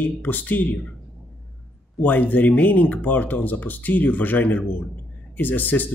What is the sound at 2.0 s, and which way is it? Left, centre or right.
Speech, left.